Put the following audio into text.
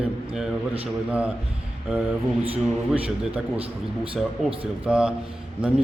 Вирішили на вулицю вище, де також відбувся обстріл, та на місці.